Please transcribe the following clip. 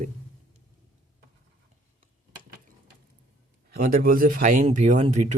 আমাদের বলছে find V1, V2।